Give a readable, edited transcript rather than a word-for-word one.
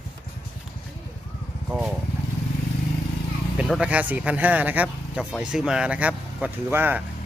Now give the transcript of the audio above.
ก็ เป็นรถราคา 4,500 นะครับ เจ้าฝอยซื้อมานะครับ ก็ถือว่า